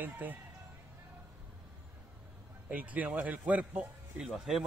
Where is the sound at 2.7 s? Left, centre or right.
Right.